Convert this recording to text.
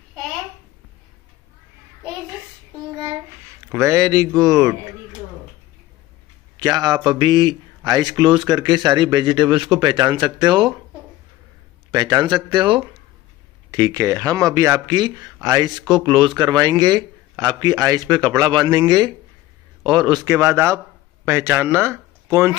है ladies finger. Very good. क्या आप अभी आइज क्लोज करके सारी वेजिटेबल्स को पहचान सकते हो? पहचान सकते हो? ठीक है, हम अभी आपकी आइज को क्लोज करवाएंगे, आपकी आइज पे कपड़ा बांधेंगे और उसके बाद आप पहचानना कौन।